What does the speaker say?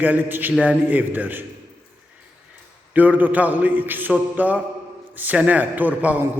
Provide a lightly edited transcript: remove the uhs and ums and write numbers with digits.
Tikilən evdir. 4 otaqlı 2 sotda sənəd torpağın.